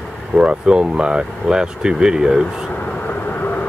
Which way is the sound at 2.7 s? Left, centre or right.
Left.